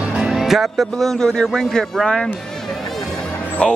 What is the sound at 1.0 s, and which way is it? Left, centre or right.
Speech, centre.